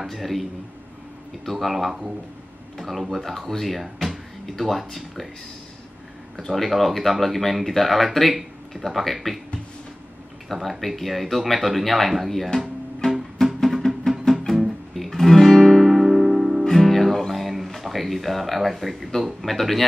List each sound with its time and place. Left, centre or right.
0.0 s speech: centre
6.3 s speech: centre
10.5 s speech: centre
13.0 s music: centre
13.6 s music: centre
14.5 s guitar: centre
16.8 s music: centre
17.6 s speech: centre